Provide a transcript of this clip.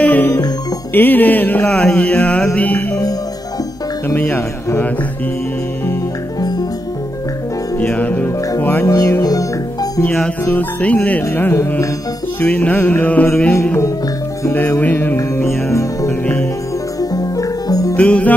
အေးတဲ့လာရာသည် သမယခါစီ ပြသူခွာညူညာဆိုစိမ့်လက်လန်း ရွှေနန်းတော်တွင် လေဝင်းမူရာပလီသူ